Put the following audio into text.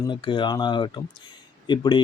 பெண்ணுக்கு ஆணாகட்டும், இப்படி.